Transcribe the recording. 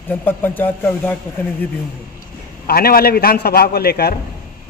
जनपद पंचायत का विधायक प्रतिनिधि भी हूँ। आने वाले विधानसभा को लेकर।